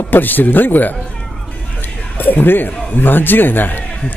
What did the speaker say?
っぱりしてる。何これ。これ、間違いない。